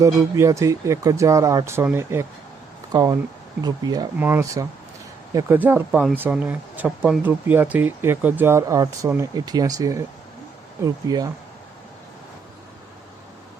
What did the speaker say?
રૂપિયાથી 1851 રૂપિયા. માણસા 1556 રૂપિયાથી 1888 રૂપિયા.